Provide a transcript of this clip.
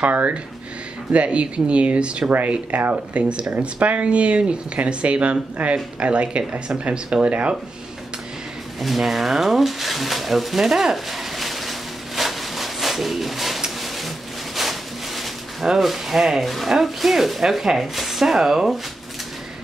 Card that you can use to write out things that are inspiring you, and you can kind of save them. I like it. I sometimes fill it out. And now let's open it up. Let's see. Okay. Oh, cute. Okay, so